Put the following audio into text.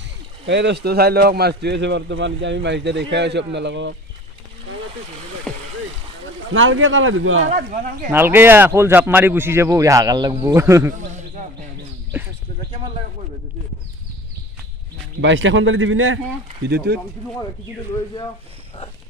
এই দোস্ত, চাই লওক, মাছ ধৰি আছে বৰ্তমান। এতিয়া আমি মাছকেইটা দেখাই আছো আপোনালোকক। নালগে তালা দিব। নালগে, শ'ল জাপ মাৰি গুচি যাব, হাগাৰ লাগব। 22 লাখ মান দিবি নে ভিডিঅ'টোত?